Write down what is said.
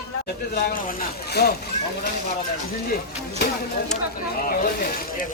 तो।